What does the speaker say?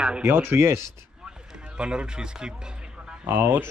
Ja hoću jest. Pa naruči iz Kipa. A hoću.